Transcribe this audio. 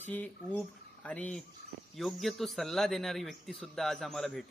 ऊब आणि योग्य तो सल्ला देणारी व्यक्ती सुद्धा आज आम्हाला भेटली.